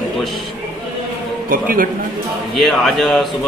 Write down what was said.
संतोष। कब की घटना? ये आज सुबह।